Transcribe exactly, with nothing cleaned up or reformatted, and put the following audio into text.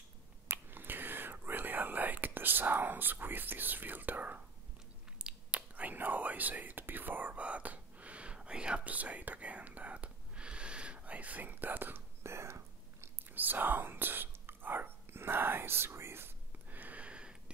Really, I like the sounds with this filter. I know I said it before, but I have to say it again that I think that the sounds are nice with.